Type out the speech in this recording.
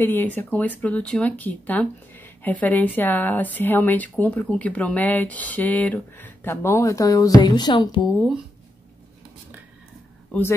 Experiência com esse produtinho aqui, tá? Referência a se realmente cumpre com o que promete, cheiro, tá bom? Então, eu usei o shampoo, usei